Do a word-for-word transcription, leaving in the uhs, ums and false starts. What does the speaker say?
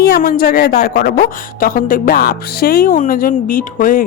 এমন জায়গায় দাঁড় করাবো, তখন দেখবে আপসেই অন্যজন বিট হয়ে।